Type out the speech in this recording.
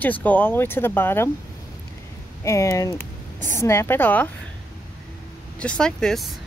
Just go all the way to the bottom and snap it off, just like this.